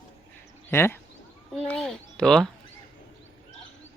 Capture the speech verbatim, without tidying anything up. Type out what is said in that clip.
હે? નહીં. તો?